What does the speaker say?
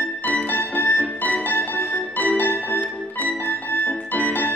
(no speech)